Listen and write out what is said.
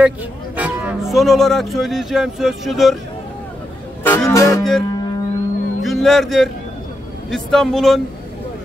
Son olarak söyleyeceğim söz şudur. Günlerdir, günlerdir İstanbul'un